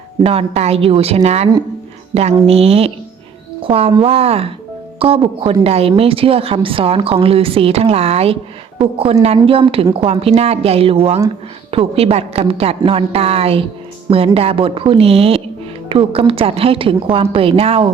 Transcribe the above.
นอนตายอยู่ฉะนั้น ดังนี้ ความว่าก็บุคคลใดไม่เชื่อคำสอนของฤาษีทั้งหลาย บุคคลนั้นย่อมถึงความพินาศใหญ่หลวง ถูกพิบัติกำจัดนอนตาย เหมือนดาบสผู้นี้ ถูกกำจัดให้ถึงความเปื่อยเน่า